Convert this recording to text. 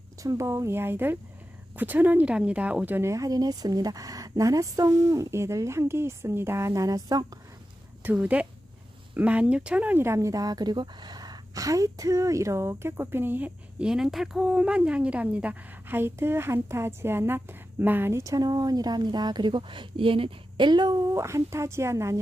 춘봉 이 아이들 9,000원이랍니다. 오전에 할인했습니다. 나나송 얘들 향기 있습니다. 나나송 2대 16,000원이랍니다. 그리고 하이트 이렇게 꽃피는 얘는 달콤한 향이랍니다. 하이트 한타지아난 12,000원이랍니다. 그리고 얘는 옐로우 한타지아난.